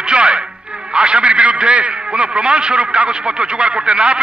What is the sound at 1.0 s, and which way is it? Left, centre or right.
A man's voice, right.